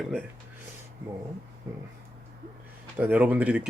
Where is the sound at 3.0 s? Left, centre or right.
Centre.